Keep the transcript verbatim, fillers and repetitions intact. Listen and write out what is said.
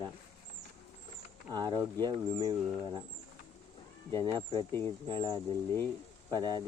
ಆರೋಗ್ಯ ವಿಮೆ ವಿವರ. ಜನಪ್ರತಿನಿಧಿಗಳಾದಲ್ಲಿ ಪದಾಧಿ.